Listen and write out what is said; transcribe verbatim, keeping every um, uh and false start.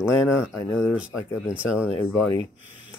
Atlanta. I know there's, like I've been telling everybody,